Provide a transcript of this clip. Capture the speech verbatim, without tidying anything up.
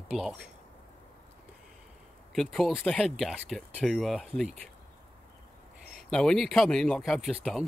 Block could cause the head gasket to uh, leak. Now when you come in, like I've just done,